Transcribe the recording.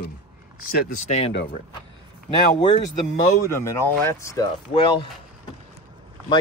Set the stand over it. Now, where's the modem and all that stuff? Well, my